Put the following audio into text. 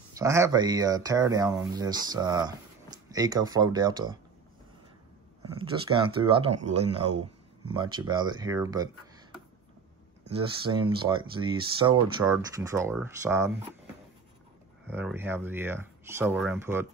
So I have a teardown on this EcoFlow Delta. I'm just going through, I don't really know much about it here, but this seems like the solar charge controller side. There we have the solar input.